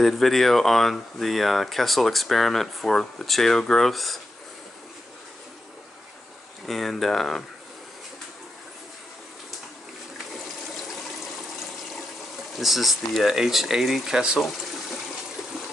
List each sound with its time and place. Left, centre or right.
0.0 s speech: centre
6.6 s speech: centre
12.5 s speech: centre